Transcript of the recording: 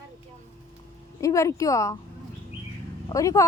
നീ പറിക്കുവോ? ഒരു.